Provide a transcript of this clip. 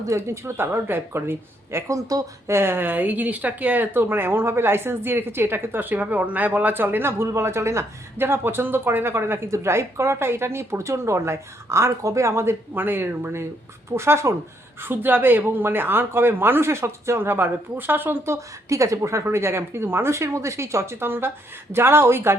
দু একজন ছিল, তারাও ড্রাইভ করেনি। এখন তো এই জিনিসটাকে তো মানে এমনভাবে লাইসেন্স দিয়ে রেখেছে, এটাকে তো আর সেভাবে অন্যায় বলা চলে না, ভুল বলা চলে না। যারা পছন্দ করে না করে না, কিন্তু ড্রাইভ করাটা এটা নিয়ে প্রচণ্ড অন্যায়। আর কবে আমাদের মানে মানে প্রশাসন শুধরাবে এবং মানে আর কবে মানুষের সচেতনতা বাড়বে? প্রশাসন তো ঠিক আছে, প্রশাসনের জায়গায়, কিন্তু মানুষের মধ্যে সেই সচেতনতা, যারা ওই গাড়ি।